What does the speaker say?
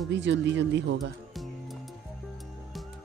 वो भी जल्दी जल्दी होगा।